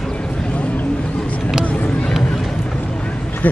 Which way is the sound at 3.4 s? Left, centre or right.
Left.